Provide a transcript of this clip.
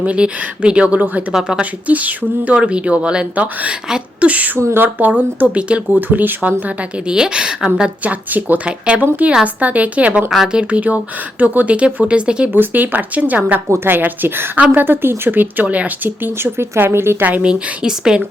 ফ্যামিলির ভিডিওগুলো হয়তো বা প্রকাশ হয়। কি সুন্দর ভিডিও বলেন তো, এত সুন্দর পরন্ত বিকেল গোধূলি সন্ধ্যাটাকে দিয়ে আমরা যাচ্ছি কোথায়, এবং কি রাস্তা দেখে এবং আগের ভিডিওটুকু দেখে ফুটেজ দেখে বুঝতেই পারছেন যে আমরা কোথায় আসছি। আমরা তো 300 ফিট চলে আসছি, 300 fit family timing spend.